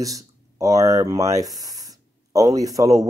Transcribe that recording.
Are my only fellow.